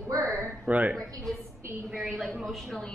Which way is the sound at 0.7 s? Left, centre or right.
Right.